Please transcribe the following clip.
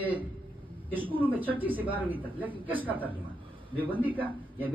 स्कूलों में छठी से 12वीं तक, लेकिन किसका तर्जुमा? देवबंदी का या?